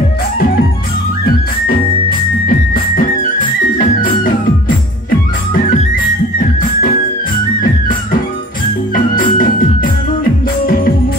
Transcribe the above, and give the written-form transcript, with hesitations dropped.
(no speech)